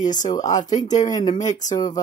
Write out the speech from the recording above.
So I think they're in the mix of